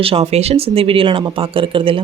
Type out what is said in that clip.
Shah fashions. இந்த வீடியோவில் நம்ம பார்க்க இருக்கிறது எல்லாம்.